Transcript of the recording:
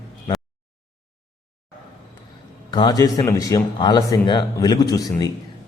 కాజేసిన విషయం ఆలస్యంగా వెలుగు చూసింది.